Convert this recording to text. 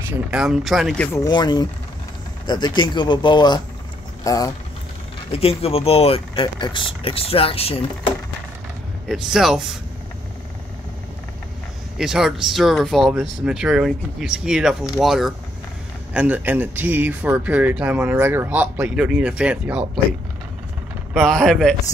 I'm trying to give a warning that the Ginkgo biloba extraction itself is hard to stir with all this material, and you can just heat it up with water and the tea for a period of time on a regular hot plate. You don't need a fancy hot plate. But I have it.